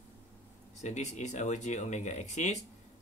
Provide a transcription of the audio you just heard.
So this is our j omega axis.